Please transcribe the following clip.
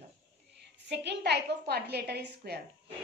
Second type of quadrilateral is square.